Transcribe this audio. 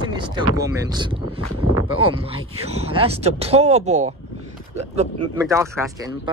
I think it's still Gourmans. But oh my god, that's deplorable. Look, McDonald's trash can.